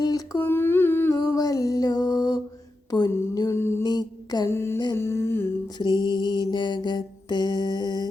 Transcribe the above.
നിൽക്കുന്നുവല്ലോ പൊന്നുണ്ണിക്കണ്ണൻ ശ്രീലകത്ത്.